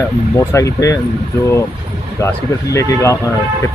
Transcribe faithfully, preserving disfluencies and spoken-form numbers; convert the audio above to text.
Motorcycle पे जो घास की गठरी लेके गाँव खेत।